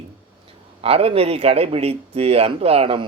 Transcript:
அறநெறி கடைபிடித்து அன்றாடம்.